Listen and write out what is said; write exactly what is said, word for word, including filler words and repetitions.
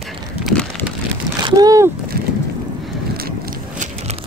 Woo!